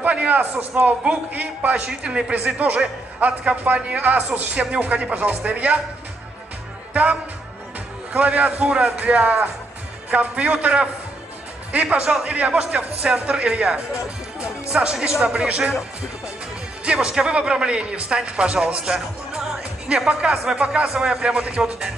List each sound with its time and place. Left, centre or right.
0.0 s a sound: right
0.8 s a man's voice: right
6.9 s music: right
8.1 s a man's voice: right
16.8 s a man's voice: right